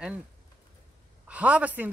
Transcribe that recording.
And harvesting